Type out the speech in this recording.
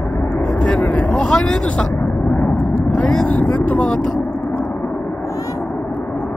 寝てるね。あ、ハイライトした。ハイライトしてぐっと曲がった。